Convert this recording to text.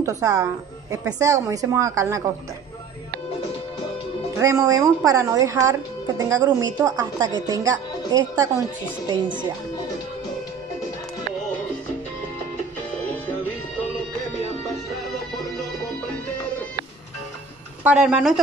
O sea, espesea, como decimos acá en la costa. Removemos para no dejar que tenga grumito hasta que tenga esta consistencia. Para armar nuestro